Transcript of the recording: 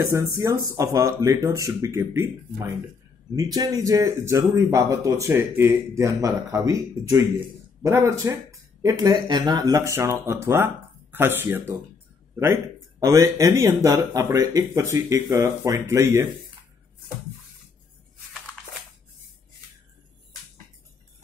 Essentials of a letter should be kept in mind. નીચેની જે જરૂરી બાબતો છે એ ધ્યાનમાં રખાવી જોઈએ, બરાબર છે? એટલે એના લક્ષણો અથવા ખાસિયતો, રાઈટ? હવે એની અંદર આપણે એક પછી એક પોઈન્ટ લઈએ.